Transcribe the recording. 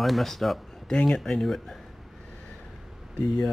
I messed up. Dang it, I knew it. The